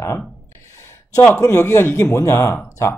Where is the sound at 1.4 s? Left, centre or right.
Left.